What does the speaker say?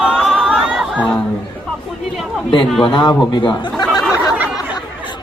ใช่ ขอบคุณที่เลี้ยงผม เด่นกว่าหน้าผมอีกอะ